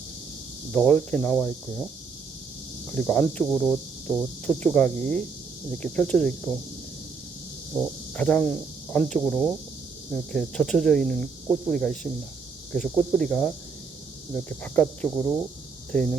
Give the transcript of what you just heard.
넓게 나와 있고요. 그리고 안쪽으로 또 두 조각이 이렇게 펼쳐져 있고, 또 가장 안쪽으로 이렇게 젖혀져 있는 꽃부리가 있습니다. 그래서 꽃부리가 이렇게 바깥쪽으로 되어 있는.